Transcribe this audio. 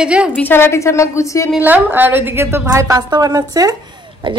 এই যে বিছানা টিছানা গুছিয়ে নিলাম, আর ওইদিকে তো ভাই পাস্তা বানাচ্ছে।